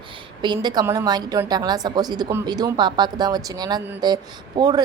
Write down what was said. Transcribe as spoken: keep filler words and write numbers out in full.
இப்போ இந்த கம்மலும் வாங்கிட்டு வந்துட்டாங்களா, சப்போஸ் இதுக்கும் இதுவும் பாப்பாவுக்கு தான் வச்சுருந்தேன். ஏன்னா இந்த போடுற.